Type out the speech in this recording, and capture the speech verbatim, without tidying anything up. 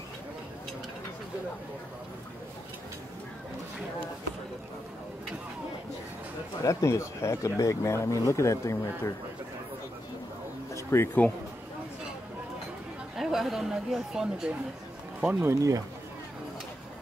That thing is hecka big, man. I mean, look at that thing right there. That's pretty cool. Ai, ua tau naki fonu peni. Fonu eni ia.